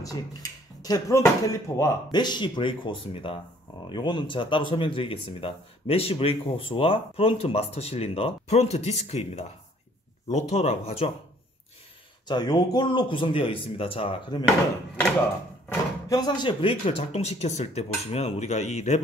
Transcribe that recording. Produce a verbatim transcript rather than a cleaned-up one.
Front caliper와 mesh brake hose입니다. 어, 요거는 제가 따로 설명드리겠습니다. Mesh brake hose와 front master cylinder, front 디스크입니다. 로터라고 하죠. 자, 요걸로 구성되어 있습니다. 자, 그러면은 우리가 평상시에 브레이크를 작동시켰을 때 보시면 우리가 이 레버